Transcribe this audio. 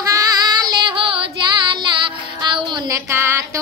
हाल हो जाला, आ उनका तो।